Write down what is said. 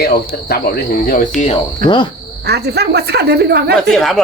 ออกสามรอบได้ถึงที่เอาไปซี่ออก ฮะ อาจจะฟังบ่ชัดเลยพี่น้อง มาที่ถาม